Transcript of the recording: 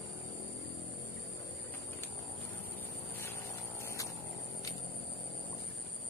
(no speech)